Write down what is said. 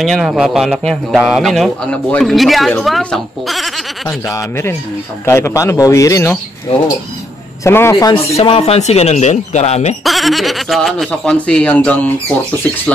Niya, napapanak niya. Dami, no? Ang nabuhay dun sa 12 is 10. Ang dami rin. 10. Kahit pa paano, bawi rin, no? Oo. Sa mga fancy, ganun din? Karami? Hindi, sa ano, sa fancy hanggang 4 to 6 lang.